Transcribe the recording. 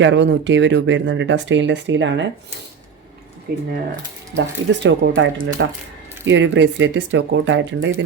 160 170 രൂപ വരുന്നുണ്ട് കേട്ടോ. സ്റ്റെയിൻലെസ് സ്റ്റീലാണ്. പിന്നെ ഇതാ ഇത് സ്റ്റോക്ക് ഔട്ട് ആയിട്ടുണ്ട് കേട്ടോ. ഈ ഒരു bracelet stock out ആയിട്ടുണ്ട്. ഇതിന്.